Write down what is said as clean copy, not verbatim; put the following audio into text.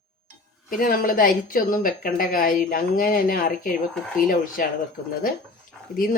പിന്നെ നമ്മളിത് അരിച്ചൊന്നും വെക്കേണ്ട കാര്യമില്ല. അങ്ങനെ തന്നെ ആറിക്കഴിയുമ്പോൾ കുപ്പിയിലൊഴിച്ചാണ് വെക്കുന്നത്. ഇതിൽ നിന്ന്.